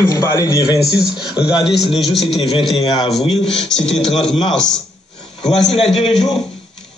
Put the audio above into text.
Vous parlez des 26, regardez, les jours c'était 21 avril, c'était 30 mars. Voici les deux jours.